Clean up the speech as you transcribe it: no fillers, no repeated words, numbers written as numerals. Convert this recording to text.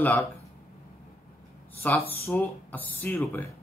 लाख 780 रुपए।